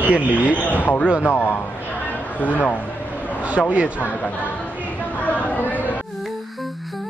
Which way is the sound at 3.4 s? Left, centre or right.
Right.